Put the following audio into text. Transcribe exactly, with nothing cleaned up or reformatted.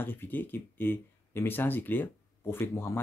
Réfuté et le message est clair, prophète Muhammad.